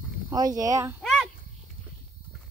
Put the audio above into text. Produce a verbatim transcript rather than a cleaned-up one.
Oi, yeah.